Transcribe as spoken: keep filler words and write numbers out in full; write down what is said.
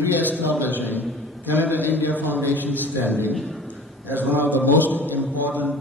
Re-establishing Canada-India Foundation standing as one of the most important.